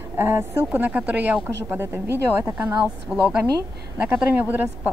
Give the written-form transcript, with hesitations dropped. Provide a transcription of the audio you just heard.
Ссылку на который я укажу под этим видео. Это канал с влогами, на котором я буду